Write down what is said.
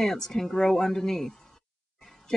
Plants can grow underneath.